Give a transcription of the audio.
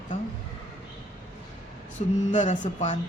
सुंदर असं पान.